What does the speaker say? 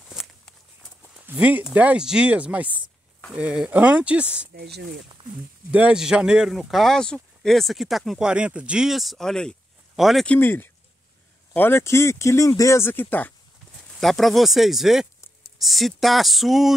10 dias, mas antes. 10 de janeiro. 10 de janeiro no caso. Esse aqui tá com 40 dias, olha aí. Olha que milho. Olha que lindeza que tá. Dá para vocês ver se tá sujo.